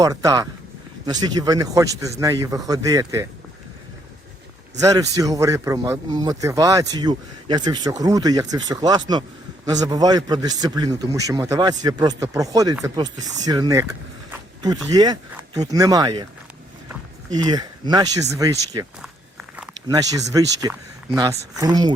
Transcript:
Чорта, наскільки ви не хочете з неї виходити. Зараз всі говорять про мотивацію, як це все круто, як це все класно, але забувають про дисципліну, тому що мотивація просто проходить, це просто сірник. Тут є, тут немає. І наші звички нас формують.